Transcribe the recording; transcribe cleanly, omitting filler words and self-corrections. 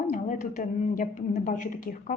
Але тут я не бачу таких.